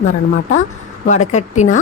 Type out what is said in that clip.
అనమాట. వడకట్టిన.